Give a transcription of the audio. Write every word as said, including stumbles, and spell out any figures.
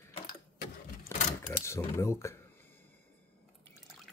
We've got some milk.